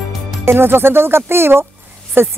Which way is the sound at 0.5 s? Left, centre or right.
Right.